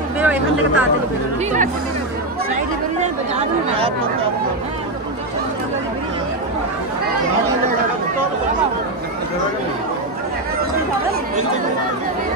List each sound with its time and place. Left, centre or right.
0.2 s speech: centre
2.5 s speech: right